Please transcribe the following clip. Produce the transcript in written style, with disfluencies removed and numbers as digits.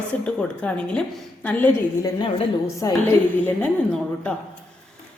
ഇട്ട് കൊടുക്കുകയാണെങ്കിൽ നല്ല രീതിയിൽ തന്നെ അവിടെ ലൂസായി നല്ല രീതിയിൽ തന്നെ നിന്നോളൂ കേട്ടോ.